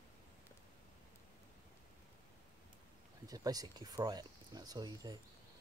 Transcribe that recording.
And just basically fry it, that's all you do.